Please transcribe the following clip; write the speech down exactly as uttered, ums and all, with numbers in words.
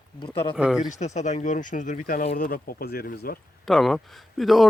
Bu tarafta Evet. girişte sadan görmüşsünüzdür. Bir tane orada da papaz yerimiz var. Tamam. Bir de